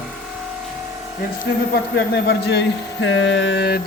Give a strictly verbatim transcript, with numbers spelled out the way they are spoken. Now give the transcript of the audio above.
Więc w tym wypadku jak najbardziej e,